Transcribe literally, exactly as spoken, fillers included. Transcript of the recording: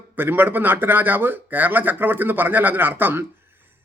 പെരുമ്പടപ്പ് നാട്ടുരാജാവ് കേരള ചക്രവർത്തി എന്ന് പറഞ്ഞാൽ അതിനർത്ഥം.